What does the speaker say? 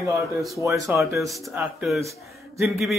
Artist, voice artist, actors, जिनकी भी।